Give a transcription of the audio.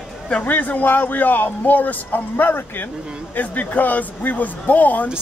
The reason why we are a Moorish American is because we was born.